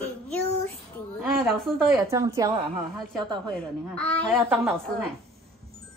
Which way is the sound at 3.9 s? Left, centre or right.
Centre.